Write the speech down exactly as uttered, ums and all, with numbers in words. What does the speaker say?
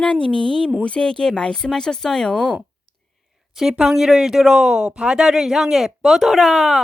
하나님이 모세에게 말씀하셨어요. 지팡이를 들어 바다를 향해 뻗어라.